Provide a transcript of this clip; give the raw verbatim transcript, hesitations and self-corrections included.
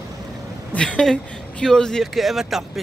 Qui ose dire qu'elle va t'empêcher.